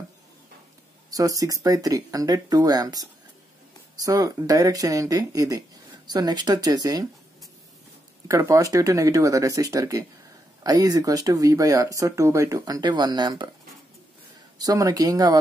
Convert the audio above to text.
So 6/3 అంటే 2 amps. So direction ఏంటి ఇది. సో నెక్స్ట్ వచ్చేసి ఇక్కడ positive to negative కదా రెసిస్టర్కి, I is equals to V by R. So 2/2 అంటే 1 amp. So మనకి ఏం కావాలి?